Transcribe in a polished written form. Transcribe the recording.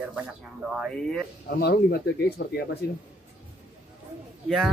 Biar banyak yang doain. Almarhum di mata Kiai seperti apa sih? Ya.